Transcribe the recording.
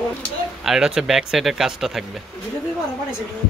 আর এটা হচ্ছে ব্যাক সাইডের কাজটা থাকবে।